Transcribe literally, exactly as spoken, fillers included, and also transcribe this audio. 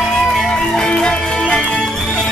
(no speech)